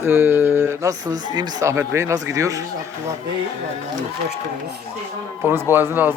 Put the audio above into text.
Nasılsınız? İyi misiniz Ahmet Bey? Nasıl gidiyor? Biz Abdullah Bey, vallahi koşturuyoruz. Konuz boğazını.